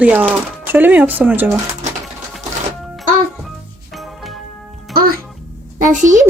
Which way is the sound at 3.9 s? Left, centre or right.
Centre.